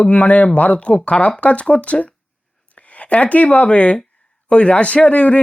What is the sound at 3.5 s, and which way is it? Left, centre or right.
Speech, left.